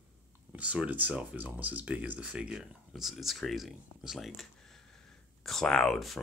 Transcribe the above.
The sword itself is almost as big as the figure. It's crazy. It's like Cloud from